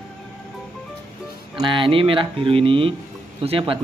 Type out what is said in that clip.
Nah, ini merah biru ini fungsinya buat